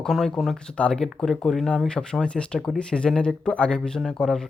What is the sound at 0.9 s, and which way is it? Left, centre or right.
Speech, centre.